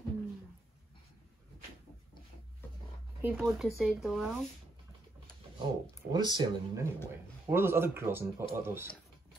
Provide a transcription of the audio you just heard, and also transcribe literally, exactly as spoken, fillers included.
People to save the world. Oh, what is Sailor Moon anyway? What are those other girls in uh, those?